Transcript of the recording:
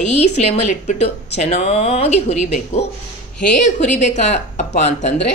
ಈ ಫ್ಲೇಮಲ್ಲಿ ಇಟ್ಬಿಟ್ಟು ಚೆನ್ನಾಗಿ ಹುರಿಬೇಕು. ಹೇಗೆ ಹುರಿಬೇಕಾ ಅಪ್ಪ ಅಂತಂದರೆ,